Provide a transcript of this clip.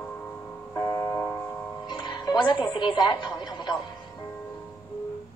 廣州電視記者唐雨彤報道。